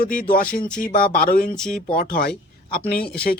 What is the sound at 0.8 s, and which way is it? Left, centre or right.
Speech, left.